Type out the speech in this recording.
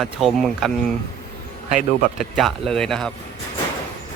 ชมกัน ให้ดูแบบจะๆเลยนะครับ